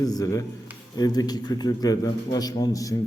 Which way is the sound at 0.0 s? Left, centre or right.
Centre.